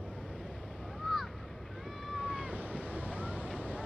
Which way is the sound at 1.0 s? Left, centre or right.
Centre.